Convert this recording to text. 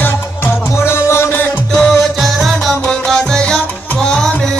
13వ మెట్టు చరణము కాసయ్య స్వామి.